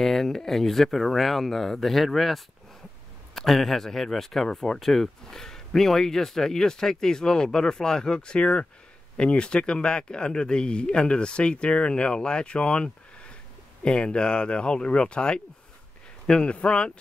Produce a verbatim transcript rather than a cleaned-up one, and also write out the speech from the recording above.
And, and you zip it around the, the headrest, and it has a headrest cover for it too. But anyway, you just, uh, you just take these little butterfly hooks here, and you stick them back under the under the seat there, and they'll latch on, and uh, they'll hold it real tight. Then in the front,